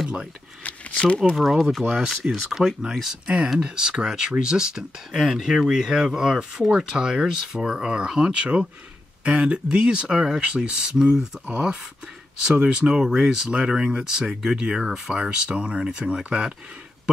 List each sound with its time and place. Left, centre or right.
0.7 s a sound: left
1.3 s speech: centre
12.5 s speech: right
12.9 s speech: centre
15.1 s speech: centre